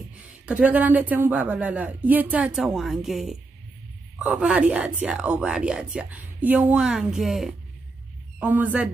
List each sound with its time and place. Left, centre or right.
0.5 s speech: centre